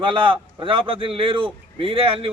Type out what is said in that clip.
ఇవాళ ప్రజాప్రతినిధులు లేరు, మీరే అన్ని.